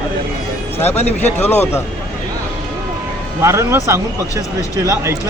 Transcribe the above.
साहेबांनी विषय ठेवला होता. वारंवार सांगून पक्षश्रेष्ठीला ऐकलं.